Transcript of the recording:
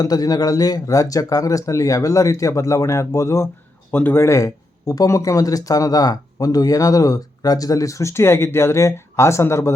ದಿನಗಳಲ್ಲಿ ರಾಜ್ಯ ಕಾಂಗ್ರೆಸ್ನಲ್ಲಿ ಯಾವೆಲ್ಲ ರೀತಿಯ ಬದಲಾವಣೆ ಆಗ್ಬೋದು? ಒಂದು ವೇಳೆ ಉಪಮುಖ್ಯಮಂತ್ರಿ ಸ್ಥಾನದ ಒಂದು ಏನಾದರೂ ರಾಜ್ಯದಲ್ಲಿ ಸೃಷ್ಟಿಯಾಗಿದ್ದೇ ಆದರೆ ಆ ಸಂದರ್ಭದಲ್ಲಿ.